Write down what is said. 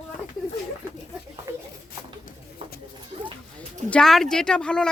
যার যেটা ভালো।